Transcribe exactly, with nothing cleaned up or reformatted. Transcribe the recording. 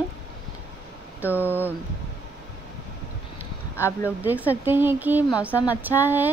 तो आप लोग देख सकते हैं कि मौसम अच्छा है।